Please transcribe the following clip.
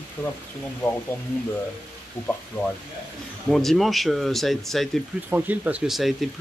Très impressionnant de voir autant de monde au parc floral. Bon, dimanche, ça a été plus tranquille parce que ça a été plus